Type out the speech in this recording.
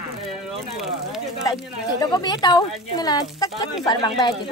Tại chị đâu có biết đâu, nên là chắc chắc không phải là bạn bè chị.